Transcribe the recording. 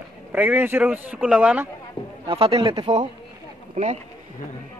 Peregrinu sira husi suku Lauana, nafatin Letefoho, ne'e.